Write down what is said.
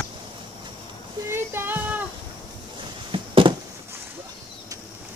着いた。